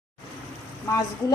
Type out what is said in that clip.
মাছগুলো।